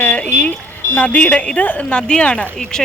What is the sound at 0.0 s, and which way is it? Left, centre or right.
Music, centre.